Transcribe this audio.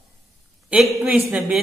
21 ને 2.